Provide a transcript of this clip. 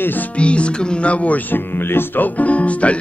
Списком на 8 листов.